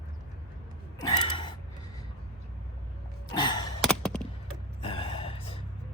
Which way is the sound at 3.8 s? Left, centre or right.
Centre.